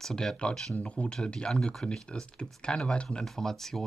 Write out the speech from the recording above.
Zu der deutschen Route, die angekündigt ist, gibt es keine weiteren Informationen.